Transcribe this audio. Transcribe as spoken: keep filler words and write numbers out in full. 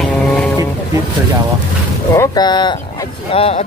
คิดคิดจะยาวอ่ะ โอ้กะอ่า.